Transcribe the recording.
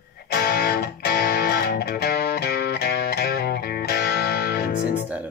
And since that